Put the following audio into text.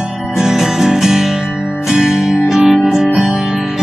(no speech)